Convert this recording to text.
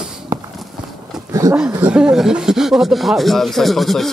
What the part where you So